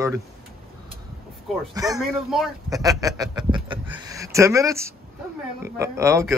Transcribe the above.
Started. Of course. 10 minutes more? 10 minutes? 10 minutes, man. Okay.